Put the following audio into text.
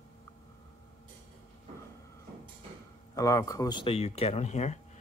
A lot of codes that you get on here.